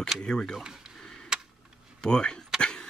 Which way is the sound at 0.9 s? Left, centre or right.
Centre.